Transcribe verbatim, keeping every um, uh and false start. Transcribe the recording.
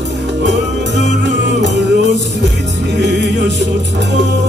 Öldürür hasreti yaşatmaz.